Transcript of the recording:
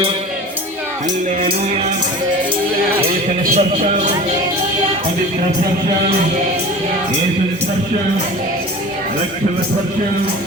హల్లెలూయా. యేసుని స్పర్శ, పవిత్ర స్పర్శ, యేసుని స్పర్శ, రక్షణ స్పర్శ.